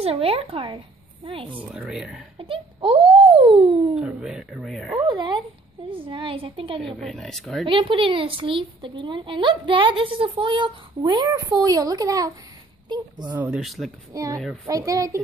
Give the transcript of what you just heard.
Is a rare card. Nice. Oh, a rare. I think. Oh. A rare. Oh, Dad. This is nice. I think I need to very, very nice card. We're going to put it in a sleeve, the green one. And look, Dad, this is a foil. Rare foil. Look at that. I think. Wow, there's like a rare right there. I think.